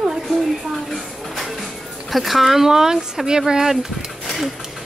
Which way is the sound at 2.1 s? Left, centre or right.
Centre.